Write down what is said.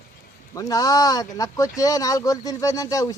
మొన్న నక్కొచ్చి 4 గోలు తినిపోయిందంటే.